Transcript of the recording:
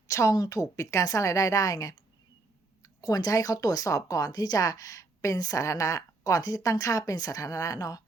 ช่องถูกปิดการสร้างรายได้ได้ไง ควรจะให้เขาตรวจสอบก่อนที่จะเป็นสาธารณะ ก่อนที่จะตั้งค่าเป็นสาธารณะเนาะ